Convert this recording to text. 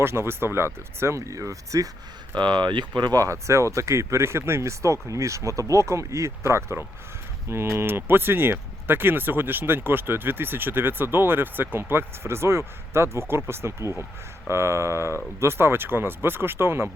Можна виставляти. В цих їх перевага. Це отакий перехідний місток між мотоблоком і трактором. По ціні такий на сьогоднішній день коштує 2900 доларів. Це комплект з фрезою та двохкорпусним плугом. Доставочка у нас безкоштовна.